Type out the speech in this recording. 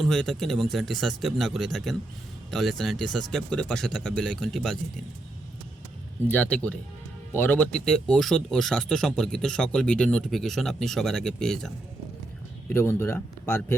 হয়ে থাকেন এবং চ্যানেলটি সাবস্ক্রাইব না করে থাকেন, তাহলে চ্যানেলটি সাবস্ক্রাইব করে পাশে থাকা বেল আইকনটি বাজিয়ে দিন, যাতে করে পরবর্তীতে ঔষধ ও স্বাস্থ্য সম্পর্কিত সকল ভিডিওর নোটিফিকেশন আপনি সবার আগে পেয়ে যান। প্রিয় বন্ধুরা, পারফেক্ট।